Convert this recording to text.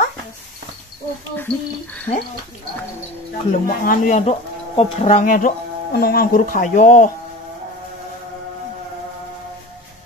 Eh? Gelem nganu ya, Dok. Kok berang ya, Dok. Ono nganggur gayo.